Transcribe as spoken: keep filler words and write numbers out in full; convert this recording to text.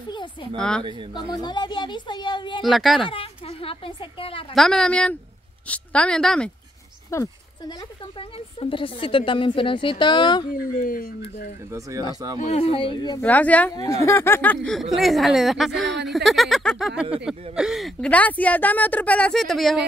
Fíjese. No, ah. Como no le había visto yo bien la, la cara. cara. Ajá, pensé que era la Dame, Damián. Damián, dame. Dame. Son de las que compran el súper. Un pedacito también, pedacito. Qué lindo. Entonces ya la estaba molestando ahí. Gracias. Lisa le da. Esa es la bonita que Gracias, dame otro pedacito, viejo.